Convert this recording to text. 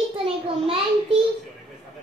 Nei commenti.